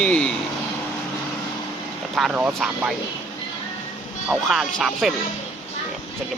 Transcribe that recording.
กระทะร้อนสามใบ เผาข้างสามเส้น เส้น